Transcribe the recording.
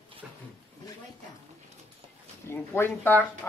50.